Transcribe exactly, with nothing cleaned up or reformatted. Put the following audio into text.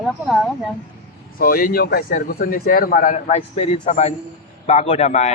Alam ko na, alam yan. So, yun yung kay sir. Gusto ni sir, mara- ma-experience naman, bago naman.